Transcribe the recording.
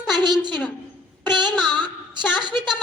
సహించును. ప్రేమ శాశ్వత.